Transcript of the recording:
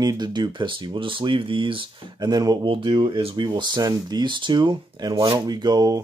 Need to do Pisty. We'll just leave these, and then what we'll do is we will send these two, and why don't we go